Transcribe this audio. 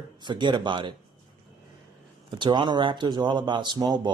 Forget about it. The Toronto Raptors are all about small ball.